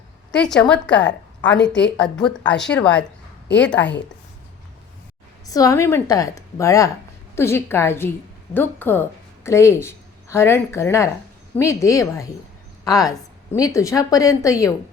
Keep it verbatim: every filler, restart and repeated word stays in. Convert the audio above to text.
ते चमत्कार आणि ते अद्भुत आशीर्वाद येत आहेत. स्वामी म्हणतात, बाळा, तुझी काळजी, दुःख, क्लेश हरण करणारा मी देव आहे. आज मी तुझ्यापर्यंत येऊन.